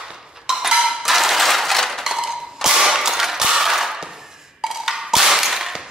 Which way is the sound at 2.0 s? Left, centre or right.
Centre.